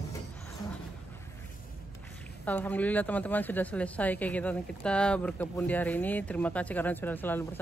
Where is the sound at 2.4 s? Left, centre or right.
Centre.